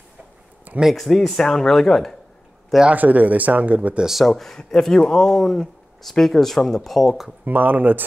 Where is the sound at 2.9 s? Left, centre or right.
Right.